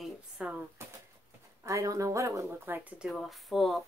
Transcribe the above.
So I don't know what it would look like to do a full